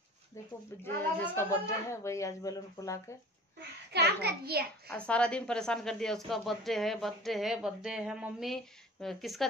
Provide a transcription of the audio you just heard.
देखो जिसका बर्थडे है वही आज बैलून फुला के काम कर दिया। आज सारा दिन परेशान कर दिया। उसका बर्थडे है, बर्थडे है, बर्थडे है। मम्मी किसका।